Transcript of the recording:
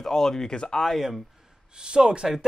All of you because I am so excited.